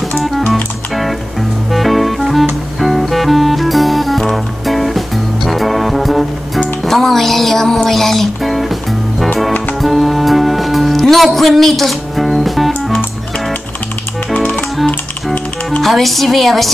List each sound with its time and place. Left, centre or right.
1.7 s music: centre
9.8 s music: centre
14.3 s music: left
15.8 s a woman's voice: centre